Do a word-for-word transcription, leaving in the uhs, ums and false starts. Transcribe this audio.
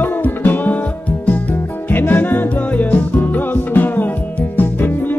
Ɛna na dɔ yɛ sodɔso a.